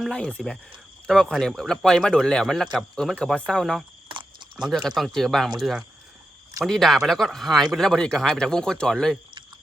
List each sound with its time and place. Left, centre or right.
0.0 s speech: centre